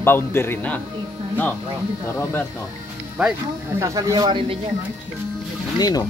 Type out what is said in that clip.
Boundary na. No, Sir Robert, no? Bay, sasali ya wari linya. Nino?